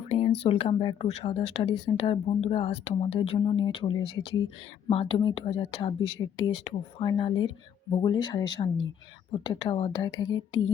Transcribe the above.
Friends, welcome back to Sarada Study Centre. বন্ধুরা, আজ তোমাদের জন্য নিয়ে চলে এসেছি মাধ্যমিক 2026-এর টেস্ট ও ফাইনালের ভূগোলের সাজেশান নিয়ে। প্রত্যেকটা অধ্যায় থেকে 3।